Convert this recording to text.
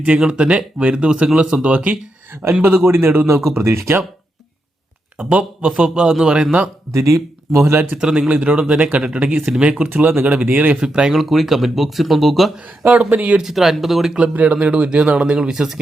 വിജയങ്ങൾ തന്നെ വരും ദിവസങ്ങളിൽ സ്വന്തമാക്കി 50 കോടി നേടുമെന്ന് നമുക്ക് പ്രതീക്ഷിക്കാം. അപ്പോൾ ബഫപ്പ എന്ന് പറയുന്ന ദിലീപ് മോഹൻലാൽ ചിത്രം നിങ്ങൾ ഇതിനോടൊപ്പം തന്നെ കണ്ടിട്ടുണ്ടെങ്കിൽ സിനിമയെക്കുറിച്ചുള്ള നിങ്ങളുടെ വിലയേറിയ അഭിപ്രായങ്ങൾ കൂടി കമന്റ് ബോക്സിൽ പങ്കുവെക്കുക. അതോടൊപ്പം ഈ ഒരു ചിത്രം 50 കോടി ക്ലബിൽ ഇടം നേടും എന്നാണ് നിങ്ങൾ വിശ്വസിക്കുന്നത്.